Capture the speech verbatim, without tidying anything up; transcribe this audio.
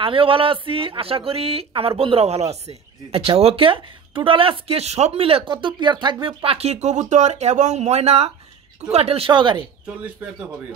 আমিও ভালো আছি, আশা করি আমার বন্ধুরাও ভালো আছে। আচ্ছা ওকে, টোটাল আজকে সব মিলে কত পেয়ার থাকবে পাখি, কবুতর এবং ময়না কুকাটেল সহকারে? চল্লিশ পেয়ার তো হবে।